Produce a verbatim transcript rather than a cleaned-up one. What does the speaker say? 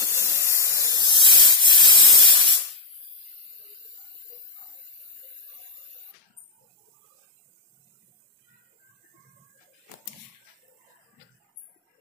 (no speech)